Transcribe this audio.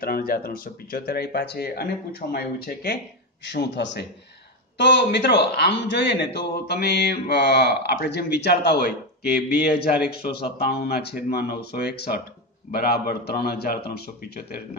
3375 આપ્યા છે અને પૂછવામાં આવ્યું છે કે શું થશે. તો મિત્રો, આમ જોઈએ ને તો તમે આપણે જેમ વિચારતા હોય કે 2197ના છેદમાં 961 બરાબર 3375.